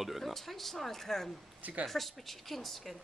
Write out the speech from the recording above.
Doing that. It tastes like chicken. Crispy chicken skin.